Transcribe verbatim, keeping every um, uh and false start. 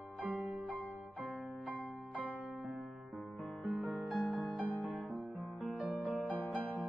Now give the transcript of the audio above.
(no speech)